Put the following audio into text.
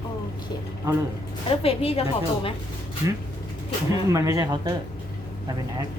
โอเค เอาเลย แล้วเฟซพี่จะขอโตไหม หึ มันไม่ใช่เคาน์เตอร์ มันเป็นแอค